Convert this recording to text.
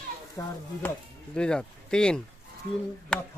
চার, দুই দাঁত। দুই দাঁত। তিন। তিন দাঁত।